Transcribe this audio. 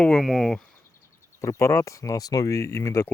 Використовуємо препарат на основі.